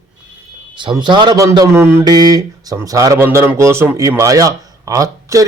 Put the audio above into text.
సంసార బంధం నుండి సంసార బంధనం కోసం ఈ మాయ ఆశ్చర్య.